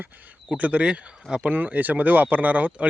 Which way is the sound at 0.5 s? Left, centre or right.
Right.